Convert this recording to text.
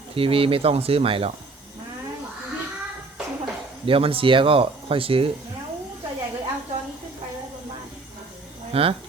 ทีวีไม่ต้องซื้อใหม่หรอก ไม่ ซื้อใหม่ เดี๋ยวมันเสียก็ค่อยซื้อ แล้วจอใหญ่เลยเอาจอนี้ขึ้นไปไว้บนบ้าน ฮะ